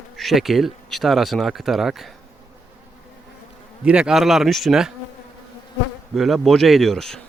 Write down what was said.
Şu şekil çıta arasına akıtarak direkt arıların üstüne böyle boca ediyoruz.